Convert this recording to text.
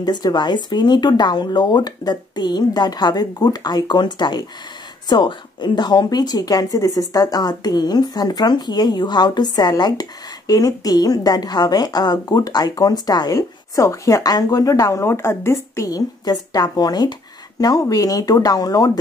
In this device, we need to download the theme that have a good icon style. So in the home page, you can see this is the themes, and from here you have to select any theme that have a good icon style. So here I am going to download this theme. Just tap on it. Now we need to download.